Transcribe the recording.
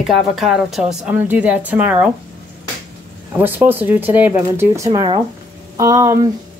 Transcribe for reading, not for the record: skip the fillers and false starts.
Avocado toast. I'm going to do that tomorrow. I was supposed to do it today, but I'm going to do it tomorrow.